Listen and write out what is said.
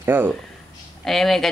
Yo. Eme.